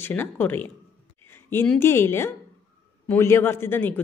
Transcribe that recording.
ദക്ഷിണ കൊറിയ. ഇന്ത്യയിൽ മൂല്യവർദ്ധിത നികുതി.